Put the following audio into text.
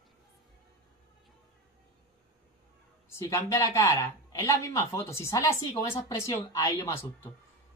Si cambia la cara, es la misma foto. Si sale así con esa expresión, ahí yo me asusto.